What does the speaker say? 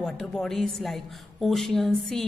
Water bodies like ocean, sea.